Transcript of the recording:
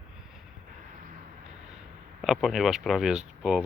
A ponieważ prawie jest połowa